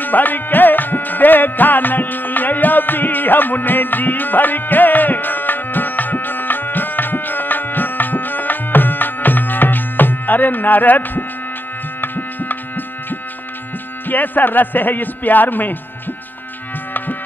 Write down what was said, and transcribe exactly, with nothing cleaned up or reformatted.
भर के देखा नहीं है अभी हमने जी भर के। अरे नारद, कैसा रस है इस प्यार में।